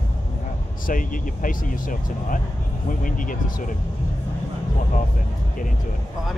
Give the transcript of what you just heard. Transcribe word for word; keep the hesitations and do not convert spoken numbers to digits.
So you, you're pacing yourself tonight. When, when do you get to sort of clock off and get into it? I